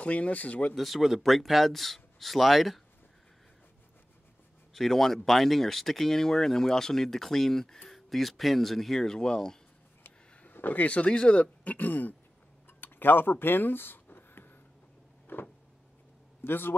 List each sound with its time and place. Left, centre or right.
0.0 s speech: left
0.7 s speech: centre
4.7 s speech: centre
10.5 s speech: left
11.6 s a man's voice: left
12.6 s a sound: left
15.3 s power windows: left
16.4 s a man's voice: left